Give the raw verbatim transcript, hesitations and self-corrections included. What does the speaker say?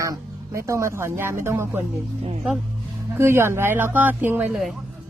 ำไม่ต้องมาถอนหญ้าไม่ต้องมาพรวนดิน ก็คือหย่อนไว้แล้วก็ทิ้งไว้เลย